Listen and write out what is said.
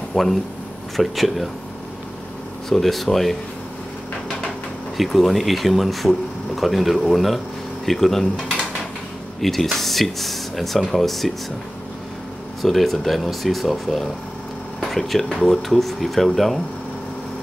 One fractured, yeah. So that's why he could only eat human food, according to the owner. He couldn't eat his seeds and sunflower seeds. So there's a diagnosis of a fractured lower tooth. He fell down.